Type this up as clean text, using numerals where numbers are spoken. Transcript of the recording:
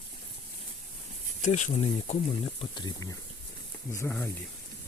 Теж вони нікому не потрібні. Взагалі.